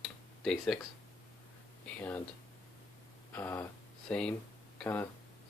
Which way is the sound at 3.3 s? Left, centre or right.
Centre.